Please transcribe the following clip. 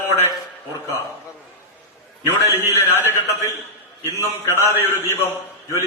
ഓർക്കുക. ന്യൂഡൽഹിയിലെ രാജഘട്ടത്തിൽ ഇന്നും കെടാതെ ഒരു ദീപം.